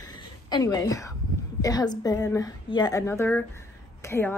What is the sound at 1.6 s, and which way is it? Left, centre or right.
A woman's voice, centre.